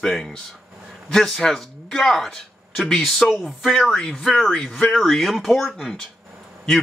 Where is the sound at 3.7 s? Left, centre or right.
Centre.